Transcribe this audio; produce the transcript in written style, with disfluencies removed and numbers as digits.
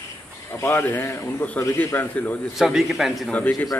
अपाहिज हैं उनको सभी की पेंसिल हो, सभी की पेंशन। सभी की।